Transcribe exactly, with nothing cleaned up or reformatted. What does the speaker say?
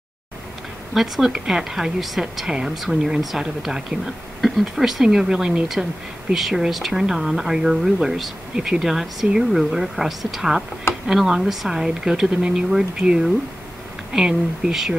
Let's look at how you set tabs when you're inside of a document. The first thing you really need to be sure is turned on are your rulers. If you do not see your ruler across the top and along the side, go to the menu word View and be sure